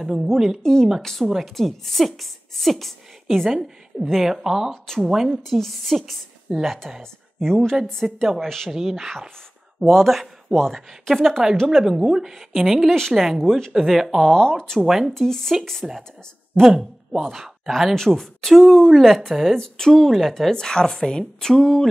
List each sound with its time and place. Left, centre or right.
0.0 s a woman's voice: centre
0.6 s speech: centre
3.5 s a woman's voice: centre
5.4 s speech: centre
8.6 s speech: centre
11.6 s a woman's voice: centre
13.7 s speech: centre
14.3 s speech: centre
14.9 s a woman's voice: centre
15.1 s speech: centre
17.2 s speech: centre
19.5 s speech: centre
19.9 s speech: centre
20.5 s speech: centre